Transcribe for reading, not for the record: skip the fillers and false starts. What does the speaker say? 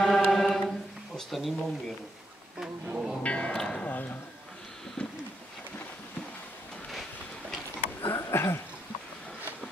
Ostanimo v miru. Hvala.